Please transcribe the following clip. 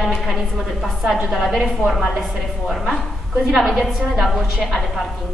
Il meccanismo del passaggio dall'avere forma all'essere forma, così la mediazione dà voce alle parti in